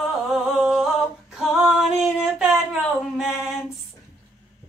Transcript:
Caught in a bad romance.